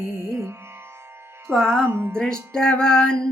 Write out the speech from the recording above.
ത്വാം ദൃഷ്ടവാൻ.